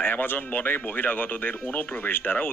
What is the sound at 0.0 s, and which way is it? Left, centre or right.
Speech, left.